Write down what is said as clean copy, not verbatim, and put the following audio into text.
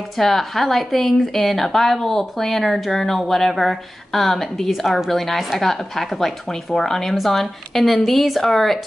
To highlight things in a Bible, a planner, journal, whatever. These are really nice. I got a pack of like 24 on Amazon. And then these are